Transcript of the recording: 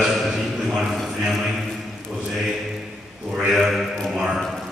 A deeply wonderful family, Jose, Gloria, Omar.